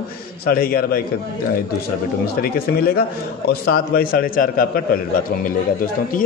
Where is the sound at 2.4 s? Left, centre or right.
Left.